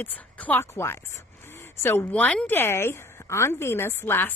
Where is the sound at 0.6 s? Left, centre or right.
Left.